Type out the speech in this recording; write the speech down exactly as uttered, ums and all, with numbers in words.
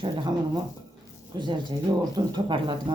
Şöyle hamurumu güzelce yoğurdum, toparladım.